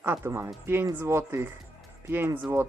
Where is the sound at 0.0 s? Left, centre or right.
Right.